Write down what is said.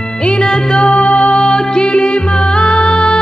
Είναι το κύλημα.